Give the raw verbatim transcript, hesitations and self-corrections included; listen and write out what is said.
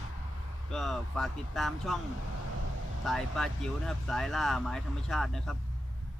ก็ฝากติดตามช่อง สายปลาจิ๋วนะครับ สายล่าหมายธรรมชาตินะครับ